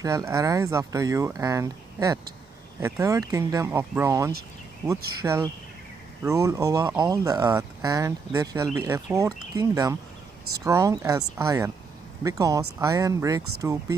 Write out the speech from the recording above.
Shall arise after you, and yet a third kingdom of bronze, which shall rule over all the earth. And there shall be a fourth kingdom strong as iron, because iron breaks to